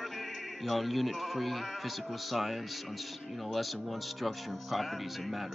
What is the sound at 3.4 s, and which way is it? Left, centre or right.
Speech, centre.